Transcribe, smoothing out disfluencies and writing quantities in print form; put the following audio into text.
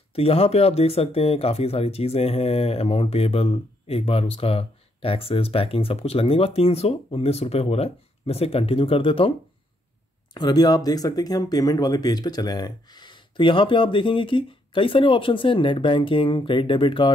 तो यहाँ पे आप देख सकते हैं काफ़ी सारी चीज़ें हैं, अमाउंट पेएबल, एक बार उसका टैक्सेस, पैकिंग सब कुछ लगने के बाद 319 रुपये हो रहा है। मैं इसे कंटिन्यू कर देता हूँ और अभी आप देख सकते हैं कि हम पेमेंट वाले पेज पे चले आए हैं। तो यहाँ पे आप देखेंगे कि कई सारे ऑप्शंस हैं, net banking, credit debit card.